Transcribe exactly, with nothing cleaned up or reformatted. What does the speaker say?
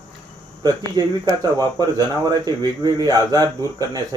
प्रतिजैविकाचा वापर जनावरांचे वेगवेगळे आजार दूर करण्यासाठी.